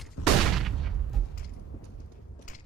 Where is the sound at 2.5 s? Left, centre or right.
Left.